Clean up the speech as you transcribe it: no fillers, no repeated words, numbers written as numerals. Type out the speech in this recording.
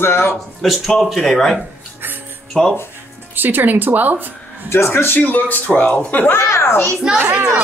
Out. It's 12 today, right? 12? She turning 12? Just because she looks 12. Wow. She's not.